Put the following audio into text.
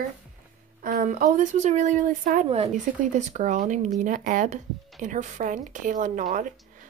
Oh, this was a really, really sad one. Basically, this girl named Lena Ebb and her friend Kayla Nod.